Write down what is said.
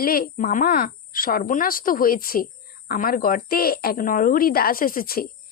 মামা, সর্বনাশ তো হয়েছে, আমার গর্তে এক নরহরি দাস এসেছে।